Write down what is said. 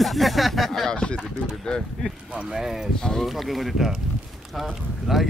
I got shit to do today. My man, bro. How you fucking with it though? Huh? Cause I